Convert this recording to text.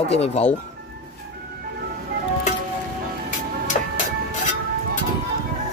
Kia bị phụ.